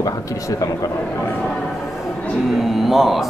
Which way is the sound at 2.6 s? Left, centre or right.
Centre.